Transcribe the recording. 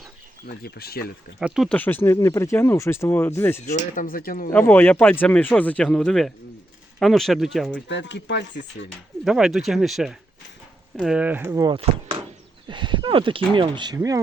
Ну, типа щелютка. А тут то щось не притягнув, щось того, дивись. Я там затягнув. А во, я пальцями що затягнув, диви. А ну ще дотягуй. Та такі пальці сильні. Давай, дотягни ще. Вот. Ну, такі мелочі.